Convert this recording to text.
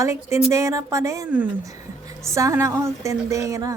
Balik tindera pa din. Sana all tindera.